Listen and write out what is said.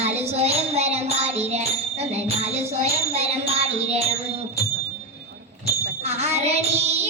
നാല് സ്വയംവരം പാടിടണം, നാല് സ്വയംവരം പാടിടണം. ആരണി.